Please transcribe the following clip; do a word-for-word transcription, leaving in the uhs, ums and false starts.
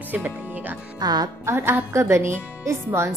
से बताइएगा। आप और आपका बनी इस।